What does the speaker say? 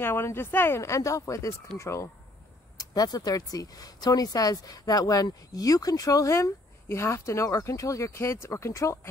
I wanted to say and end off with is control. That's the third C. Tony says that when you control him, you have to know, or control your kids, or control